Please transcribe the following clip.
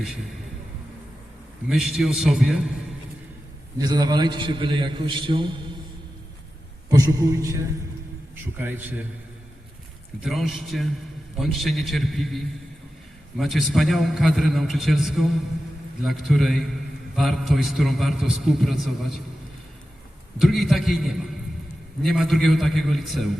Się. Myślcie o sobie, nie zadawalajcie się byle jakością, poszukujcie, szukajcie, drążcie, bądźcie niecierpliwi. Macie wspaniałą kadrę nauczycielską, dla której warto i z którą warto współpracować. Drugiej takiej nie ma. Nie ma drugiego takiego liceum.